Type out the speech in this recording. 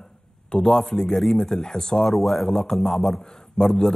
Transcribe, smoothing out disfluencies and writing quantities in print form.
تضاف لجريمة الحصار وإغلاق المعبر برضو.